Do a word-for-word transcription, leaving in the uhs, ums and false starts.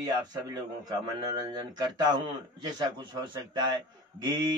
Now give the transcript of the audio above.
आप सभी लोगों का मनोरंजन करता हूँ जैसा कुछ हो सकता है। गीत।